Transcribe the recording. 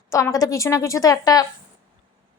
তো আমাকে তো কিছু না কিছু তো একটা।